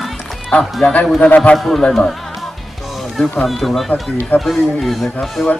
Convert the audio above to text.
อ่ะอยากให้คุณธนภัทรพูดอะไรหน่อย ก็ด้วยความจงรักภักดีครับไม่มีอย่างอื่นเลยครับไม่ว่า